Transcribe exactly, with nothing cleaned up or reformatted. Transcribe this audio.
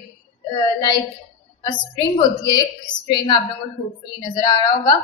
Like string होती है, एक स्ट्रिंग आप लोगों को होपफुली नजर आ रहा होगा।